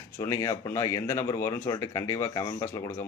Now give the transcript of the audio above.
சொன்னீங்க அப்படின்னா எந்த நம்பர் வரும்னு சொல்லிட்டு கண்டிப்பாக கமெண்ட் பாக்ஸில் கொடுக்க.